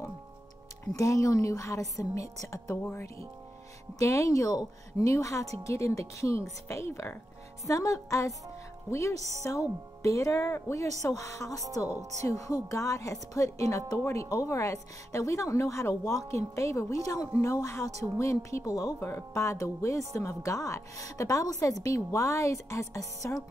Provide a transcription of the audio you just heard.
Daniel knew how to submit to authority. Daniel knew how to get in the king's favor. Some of us, we are so bitter, we are so hostile to who God has put in authority over us that we don't know how to walk in favor. We don't know how to win people over by the wisdom of God. The Bible says, be wise as a serpent.